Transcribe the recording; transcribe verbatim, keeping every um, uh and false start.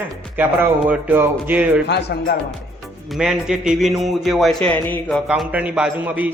કે આપણા જે હા, શણગાર માટે. મેન જે ટીવીનું જે હોય છે એની કાઉન્ટરની બાજુમાં બી.